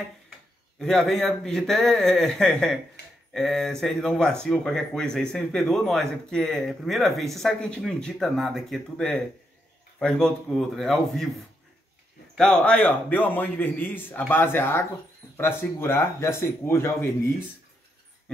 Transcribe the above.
Eu já venho pedir até se a gente dá um vacilo ou qualquer coisa aí, você me perdoa nós, é porque é a primeira vez. Você sabe que a gente não edita nada aqui, tudo é... faz igual outro com o outro, é ao vivo. Tá, aí ó, deu a mãe de verniz, a base é água, pra segurar, já secou já o verniz.